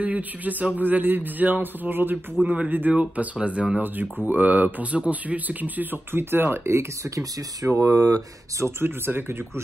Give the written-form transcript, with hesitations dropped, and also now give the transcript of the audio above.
YouTube, j'espère que vous allez bien. On se retrouve aujourd'hui pour une nouvelle vidéo, pas sur Last Day on Earth du coup. Pour ceux qui ont suivi, ceux qui me suivent sur Twitter et ceux qui me suivent sur Twitch, vous savez que du coup